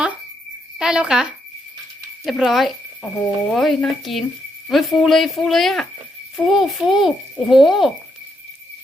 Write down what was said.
ได้แล้วกะ เรียบร้อย โอ้โห น่ากิน เฮ้ย ฟูเลย ฟูเลยอะ ฟู ฟู โอ้โห